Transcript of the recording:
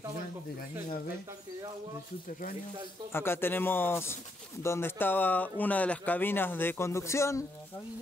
De la línea B del subterráneo. Acá tenemos donde estaba una de las cabinas de conducción.